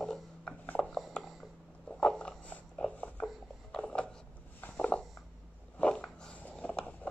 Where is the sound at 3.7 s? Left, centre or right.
Centre.